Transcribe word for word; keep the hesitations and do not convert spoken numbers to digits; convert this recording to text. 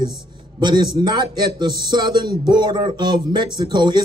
But it's not at the southern border of Mexico. It's